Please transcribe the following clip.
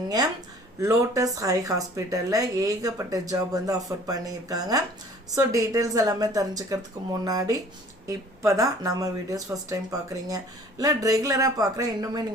Lotus ஐ ஹாஸ்பிட்டலில் ஏகப்பட்ட job வந்து ஆஃபர் பண்ணியிருக்காங்க. ஸோ டீட்டெயில்ஸ் எல்லாமே தெரிஞ்சுக்கிறதுக்கு முன்னாடி இப்போ தான் நம்ம videos first time பார்க்குறீங்க, இல்லை ரெகுலராக பார்க்குறேன், இன்னுமே நீங்கள்.